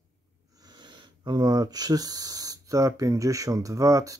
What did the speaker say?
On ma 350 W.